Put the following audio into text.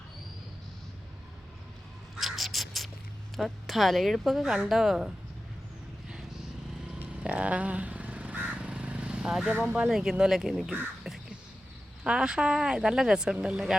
ആ തലയെടുപ്പൊക്കെ കണ്ടോ? രാജവെമ്പാല നിൽക്കുന്ന പോലെയൊക്കെ നിൽക്കുന്നു. ആഹാ, നല്ല രസമുണ്ടല്ലോ.